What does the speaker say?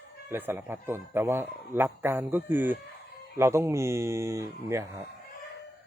อะไรสารพัดต้น แต่ว่าหลักการก็คือ เราต้องมี เนี่ยฮะ